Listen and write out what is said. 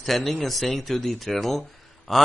Standing and saying to the Eternal,